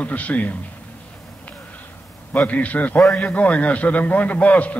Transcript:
To see him. But he says, "Where are you going?" I said, "I'm going to Boston."